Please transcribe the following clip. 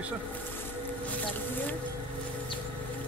Anybody here?